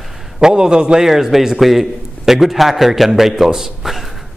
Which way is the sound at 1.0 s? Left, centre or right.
Centre.